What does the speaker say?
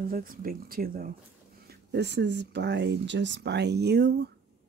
It looks big too, though. This is by Just By You.